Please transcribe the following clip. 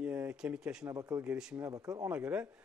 Kemik yaşına bakılır, gelişimine bakılır. Ona göre.